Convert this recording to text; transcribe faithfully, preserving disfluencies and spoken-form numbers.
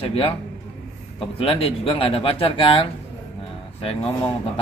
Saya bilang, kebetulan dia juga nggak ada pacar kan. Nah, saya ngomong tentang.